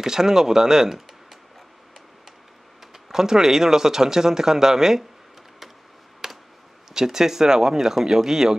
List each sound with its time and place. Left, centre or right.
0.0 s speech: centre
2.9 s speech: centre
6.2 s a sound: centre
6.9 s speech: centre